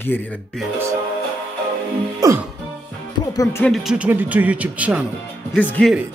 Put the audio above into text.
Get it a bit. Problem 2222 YouTube channel. Let's get it.